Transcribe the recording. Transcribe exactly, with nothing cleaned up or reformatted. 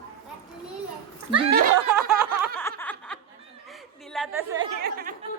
दिला तसं.